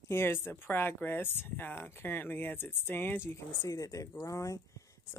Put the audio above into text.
Here's the progress currently as it stands. You can see that they're growing. It's a